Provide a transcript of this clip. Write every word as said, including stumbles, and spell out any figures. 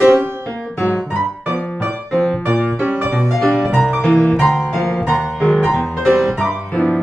(no speech)